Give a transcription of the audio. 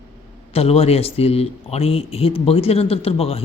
तलवारी असतील आणि हे बघितल्यानंतर तर बघा.